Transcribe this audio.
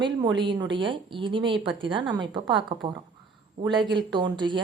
தமிழ் மொழியினுடைய இனிமையை பற்றி தான் நம்ம இப்போ பார்க்க போகிறோம். உலகில் தோன்றிய